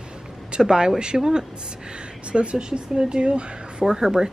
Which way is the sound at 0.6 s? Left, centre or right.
Centre.